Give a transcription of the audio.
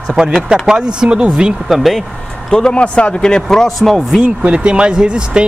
Você pode ver que está quase em cima do vinco também. Todo amassado que ele é próximo ao vinco, ele tem mais resistência.